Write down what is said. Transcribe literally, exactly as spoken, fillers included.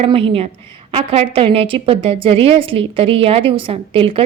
महिन्यात आखाड तळण्याची पद्धत जरी असली तरी या दिवसात तेलकट.